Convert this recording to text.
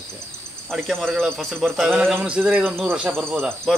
ಅಡಿಕೆ ಮರಗಳ ಫಸಲು ಬರ್ತಾ ಇದೆ. ಗಮನಿಸಿದ್ರೆ ಇದೊಂದು 100 ವರ್ಷ ಬರ್ಬೋದಾ?